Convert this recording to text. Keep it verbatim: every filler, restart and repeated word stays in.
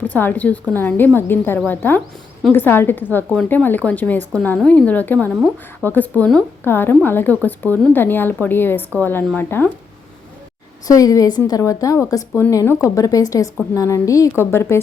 ఇప్పుడు సాల్ట్ చూసుకున్నానండి. మగ్గిన తర్వాత ఇంకా సాల్ట్ అయితే తక్కువ ఉంటే మళ్ళీ కొంచెం వేసుకున్నాను. ఇందులోకి మనము ఒక స్పూను కారం, అలాగే ఒక స్పూను ధనియాల పొడి వేసుకోవాలన్నమాట. సో ఇది వేసిన తర్వాత ఒక స్పూన్ నేను కొబ్బరి పేస్ట్ వేసుకుంటున్నానండి. ఈ కొబ్బరి పేస్ట్.